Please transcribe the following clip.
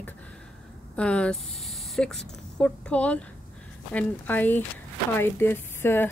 6 foot tall, and I tie this